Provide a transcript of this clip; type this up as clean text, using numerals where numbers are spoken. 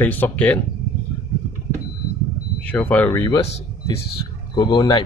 Play socket. Show for the reverse. This is Gogoknight